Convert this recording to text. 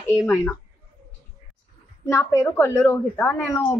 ఏమైనా. నా పేరు కొల్లు రోహిత. నేను